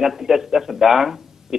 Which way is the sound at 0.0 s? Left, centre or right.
Centre.